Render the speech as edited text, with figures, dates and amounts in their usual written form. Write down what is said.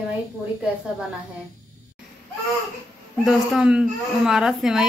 सेवई पूरी कैसा बना है। दोस्तों हमारा सेवई।